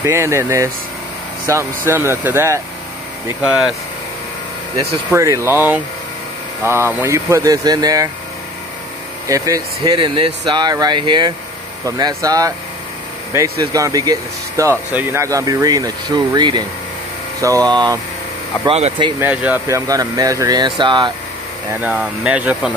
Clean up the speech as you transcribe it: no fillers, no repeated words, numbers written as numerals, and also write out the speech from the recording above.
Bending this, something similar to that, because this is pretty long. When you put this in there, if it's hitting this side right here, from that side, basically it's going to be getting stuck. So you're not going to be reading a true reading. So I brought a tape measure up here. I'm going to measure the inside and measure from the